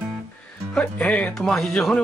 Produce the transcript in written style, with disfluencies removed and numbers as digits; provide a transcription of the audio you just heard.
はい、まあ非常に。